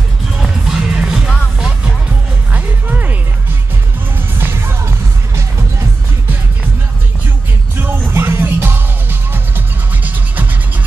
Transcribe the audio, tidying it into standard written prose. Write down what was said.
I'm trying.